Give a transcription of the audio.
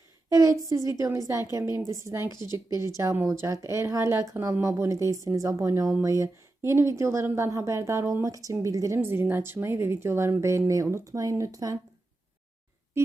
Evet, siz videomu izlerken benim de sizden küçücük bir ricam olacak. Eğer hala kanalıma abone değilseniz abone olmayı, yeni videolarımdan haberdar olmak için bildirim zilini açmayı ve videolarımı beğenmeyi unutmayın lütfen.